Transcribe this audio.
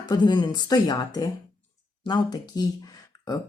Повинен стояти на отакій.